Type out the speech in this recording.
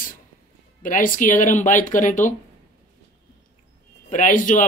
Price की अगर हम बात करें तो प्राइस जो।